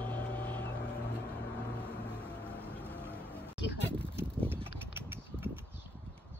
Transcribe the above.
Тихо.